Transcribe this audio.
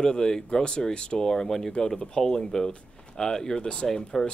To the grocery store and when you go to the polling booth, you're the same person.